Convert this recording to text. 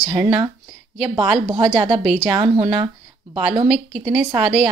झड़ना या बाल बहुत ज़्यादा बेजान होना, बालों में कितने सारे।